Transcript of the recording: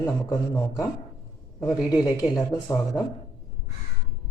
നമുക്കൊന്ന് നോക്കാം. അപ്പോൾ വീഡിയോയിലേക്ക് എല്ലാവർക്കും സ്വാഗതം.